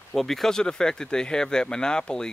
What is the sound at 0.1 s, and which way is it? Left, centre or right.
Speech, centre.